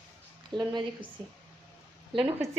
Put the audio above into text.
ଲୋନୁ ଆଜି ଖୁସି, ଲୋନୁ ଖୁସି।